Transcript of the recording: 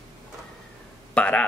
Parada.